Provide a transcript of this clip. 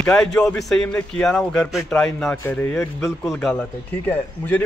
Guys जो अभी सईम ने किया ना वो घर पे ट्राई ना करे, ये बिल्कुल गलत है, ठीक है। मुझे नहीं।